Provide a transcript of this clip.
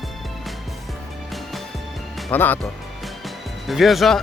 Panato. Wieża.